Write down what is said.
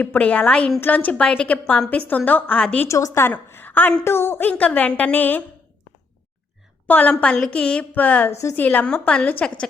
ఇప్పుడు ఎలా ఇంట్లోంచి బయటికి పంపిస్తుందో అది చూస్తాను అంటూ ఇంకా వెంటనే పొలం పనులకి సుశీలమ్మ పనులు చకచక.